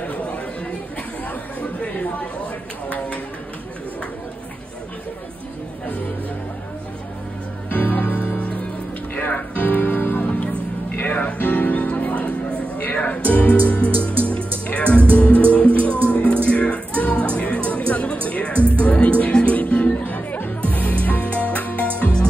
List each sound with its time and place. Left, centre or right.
7.7 s music: left